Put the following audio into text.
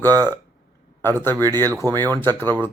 നമുക്ക് അടുത്ത വീഡിയോയിൽ ഹുമയൂൺ ചക്രവർത്തി.